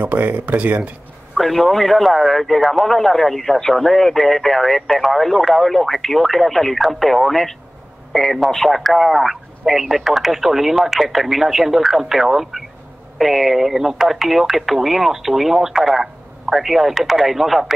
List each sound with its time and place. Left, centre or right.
0.0 s speech: right
1.3 s speech: centre